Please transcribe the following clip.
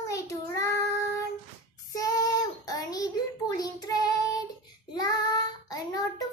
Way to run. Save a needle pulling thread. La, a knot to